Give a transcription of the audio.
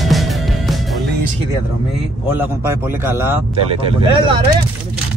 Πολύ ήσυχη διαδρομή, όλα έχουν πάει πολύ καλά. Τέλεια, τέλεια, τέλεια. Έλα ρε!